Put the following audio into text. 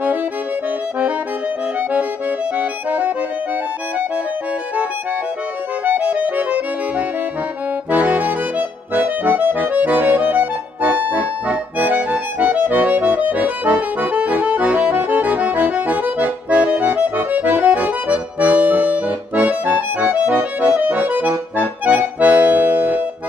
(no speech)